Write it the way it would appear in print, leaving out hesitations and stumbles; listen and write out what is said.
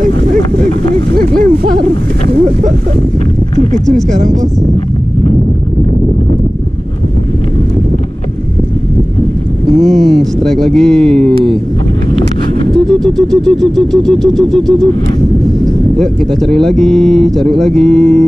Strike, strike, strike, strike, lempar. Kecil-kecil sekarang, bos. Strike lagi. Yuk kita cari lagi, cari lagi.